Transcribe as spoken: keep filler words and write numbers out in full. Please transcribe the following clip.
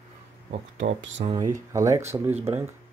Octopzão aí. Alexa, luz branca.